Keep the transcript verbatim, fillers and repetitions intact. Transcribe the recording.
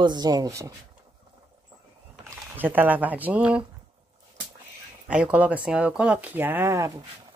Gente, já tá lavadinho. Aí eu coloco assim, ó, eu coloco quiabo.